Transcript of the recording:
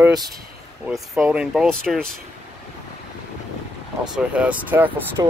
Post with folding bolsters. Also has tackle storage.